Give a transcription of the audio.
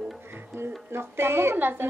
Noqte.